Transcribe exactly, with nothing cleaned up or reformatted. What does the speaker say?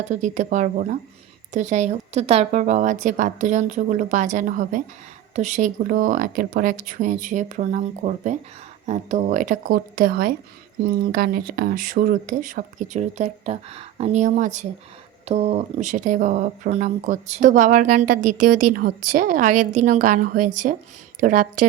তো দিতে পারবো না। তো যাই হোক, তো তারপর বাবার যে বাদ্যযন্ত্রগুলো বাজানো হবে তো সেইগুলো একের পর এক ছুঁয়ে ছুঁয়ে প্রণাম করবে। তো এটা করতে হয় গানের শুরুতে, সব কিছুরই তো একটা নিয়ম আছে। তো সেটাই বাবা প্রণাম করছে। তো বাবার গানটা দ্বিতীয় দিন হচ্ছে, আগের দিনও গান হয়েছে। তো রাত্রে।